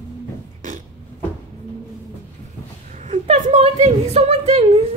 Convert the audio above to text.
That's my thing. He stole my thing.